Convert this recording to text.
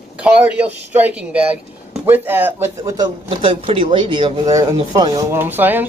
Cardio striking bag with the pretty lady over there in the front. You know what I'm saying?